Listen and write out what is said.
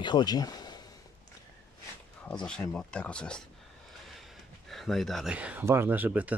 Chodzi. A zacznijmy od tego, co jest najdalej. Ważne, żeby ten